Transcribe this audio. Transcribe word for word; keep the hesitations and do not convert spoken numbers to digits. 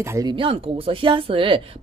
달리면 거기서 씨앗을.